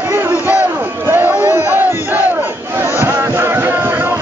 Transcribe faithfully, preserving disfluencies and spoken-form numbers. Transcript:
Here we go!